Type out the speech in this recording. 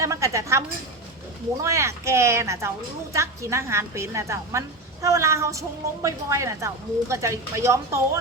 แล้วมันก็จะทำ หมูน้อยอะแก่นะเจ้า ฮู้จักกิ๋นอาหารเป๋นนะเจ้า มัน ถ้าเวลาเฮาชงนมบ่อยๆ นะเจ้า หมูก็จะบ่ยอมโต